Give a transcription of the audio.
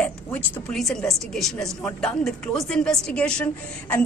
Which the police investigation has not done. They've closed the investigation and